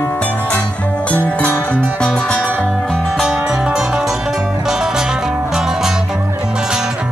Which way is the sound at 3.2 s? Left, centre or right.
Centre.